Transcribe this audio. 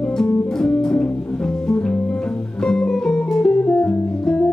(no speech)